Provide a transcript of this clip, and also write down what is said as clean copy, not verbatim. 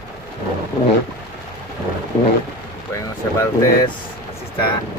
Pueden observar ustedes, así está.